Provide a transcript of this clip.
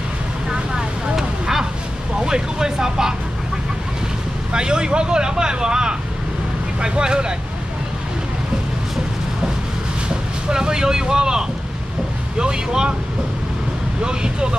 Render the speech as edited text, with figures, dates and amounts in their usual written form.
300。啊，大尾阁买300。来鱿鱼花阁有人买无哈？100块好来。阁人买鱿鱼花无？鱿鱼花，鱿鱼做的。